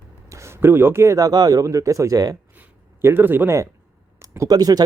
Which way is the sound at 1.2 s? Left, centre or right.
Right.